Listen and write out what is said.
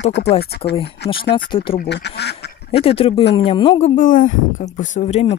Только пластиковый, на 16-ю трубу. Этой трубы у меня много было, как бы в свое время.